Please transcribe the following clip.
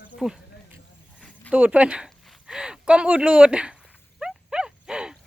พูด ตูดเพิ่น ก้มอุดลูด